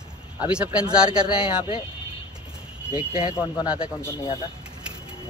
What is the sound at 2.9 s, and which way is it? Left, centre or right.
Speech, left.